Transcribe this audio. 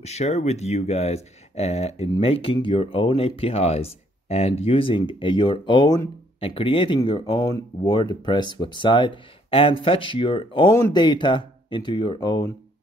Share with you guys in making your own APIs and using your own and creating your own WordPress website and fetch your own data into your own